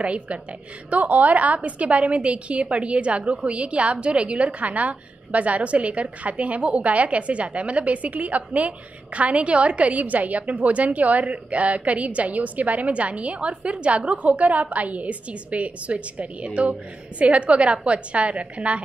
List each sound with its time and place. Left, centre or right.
0.0 s a woman's voice: right